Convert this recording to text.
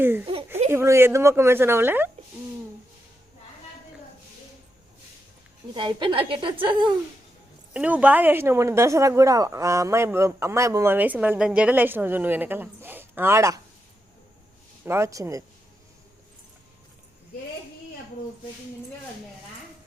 ఇప్పుడు నువ్వు ఎద్దు మొక్క వేసినావులే. ఇది అయిపోయి నాకు ఎటు వచ్చాదు. నువ్వు బాగా వేసినావు మొన్న దసరాకు కూడా. ఆ అమ్మాయి బొమ్మ వేసి మళ్ళీ దాని జడలు వేసినావు చూడు నువ్వు వెనకాల. ఆడ బాగా వచ్చింది. అప్పుడు పెట్టింది నువ్వే కదా.